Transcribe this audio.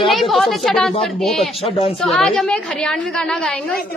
नहीं, बहुत अच्छा डांस करते हैं। बहुत अच्छा डांस। तो आज हम एक हरियाणवी गाना गाएंगे।